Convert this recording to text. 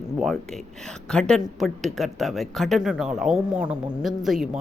வாழ்க்கை கடன் பட்டு கர்த்தாவே, கடனினால் அவமானமும் நிந்தையும்.